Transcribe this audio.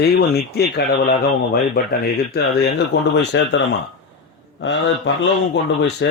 தெய்வம் நித்திய கடவுளாக அவங்க வழிபட்டாங்க. எகிப்து அதை எங்கே கொண்டு போய் சேர்த்தணுமா? அதாவது பரலோகம் கொண்டு போய்.